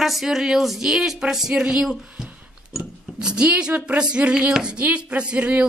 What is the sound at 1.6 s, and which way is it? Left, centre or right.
Speech, right.